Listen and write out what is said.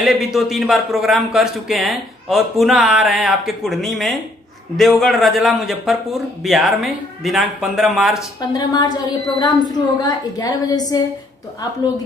पहले भी 2-3 बार प्रोग्राम कर चुके हैं और पुनः आ रहे हैं आपके कुढ़नी में, देवगढ़ रजला मुजफ्फरपुर बिहार में, दिनांक 15 मार्च। 15 मार्च और ये प्रोग्राम शुरू होगा 11 बजे से। तो आप लोग।